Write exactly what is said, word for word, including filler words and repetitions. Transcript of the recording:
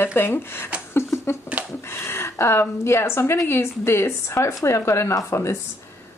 Thing. um, yeah, so I'm going to use this. Hopefully I've got enough on this.